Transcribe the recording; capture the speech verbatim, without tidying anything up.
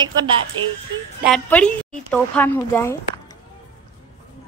को डांटे, डांट पड़ी। तूफान हो जाए।